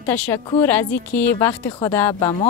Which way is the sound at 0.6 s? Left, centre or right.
Centre.